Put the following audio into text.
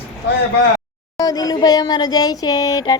દિલુભાઈ અમારો જાય છે.